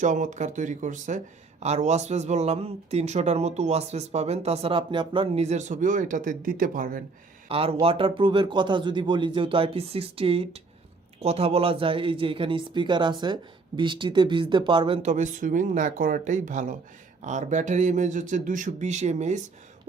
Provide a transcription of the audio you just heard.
চমৎকার তৈরি করছে। আর ওয়াচ ফেস বললাম, 300টার মতো ওয়াচ ফেস পাবেন। তাছাড়া আপনি আপনার নিজের ছবিও এটাতে দিতে পারবেন। আর ওয়াটারপ্রুফের কথা যদি বলি, যেহেতু IP68 কথা বলা যায়, এই যে এখানে স্পিকার আছে, বৃষ্টিতে ভিজতে পারবেন, তবে সুইমিং না করাটাই ভালো। আর ব্যাটারি এমএএইচ হচ্ছে 220 এমএএইচ।